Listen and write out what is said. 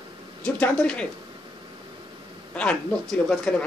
جبته عن طريق عيب. الآن النقطة اللي أبغى أتكلم.